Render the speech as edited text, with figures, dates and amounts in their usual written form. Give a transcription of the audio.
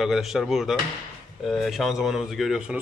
Arkadaşlar burada şanzımanımızı görüyorsunuz.